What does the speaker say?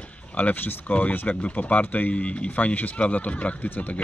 Ale wszystko jest jakby poparte i fajnie się sprawdza to w praktyce, tak.